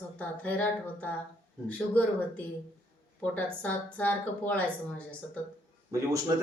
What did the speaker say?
होता, थायरॉइड होता, शुगर होती, पोटात सारखं पोळायचं माझ्या सतत. म्हणजे उष्णते.